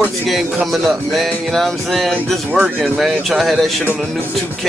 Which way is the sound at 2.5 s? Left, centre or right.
Centre.